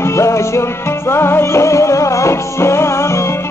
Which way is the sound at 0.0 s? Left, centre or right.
Left.